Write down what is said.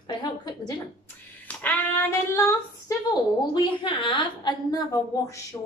But help cook the dinner. And then last of all, we have another wash your